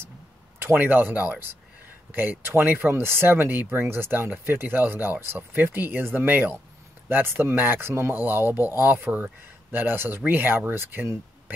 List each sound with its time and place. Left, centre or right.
0.6 s speech: right
8.1 s speech: right